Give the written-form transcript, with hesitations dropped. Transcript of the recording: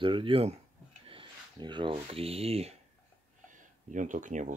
Дождем, лежал в грязи, где он только не был.